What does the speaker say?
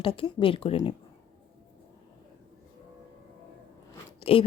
বের করে নেব। এই।